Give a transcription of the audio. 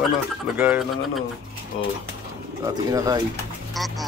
Ano, lagayan ng ano. Oh, ating inakay.